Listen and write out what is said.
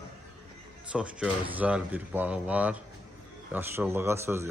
Çox gözəl bir bağı var. Yaşıllığa söz yox.